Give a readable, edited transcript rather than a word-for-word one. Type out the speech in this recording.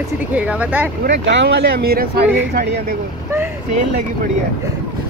दिखेगा पता है। पूरे गांव वाले अमीर हैं, साड़ियां ही साड़ियां देखो, सेल लगी पड़ी है।